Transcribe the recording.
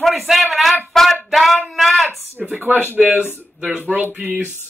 27, I fought down nuts! If the question is, there's world peace.